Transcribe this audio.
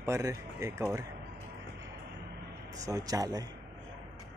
पर एक और शौचालय।